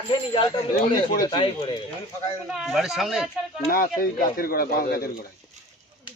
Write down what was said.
এমনি পড়েছিল। বাড়ির সামনে? না, সেই গাছের গোড়ায়, বাঁশ গাছের গোড়ায়।